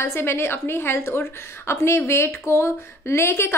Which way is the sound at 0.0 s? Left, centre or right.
Left.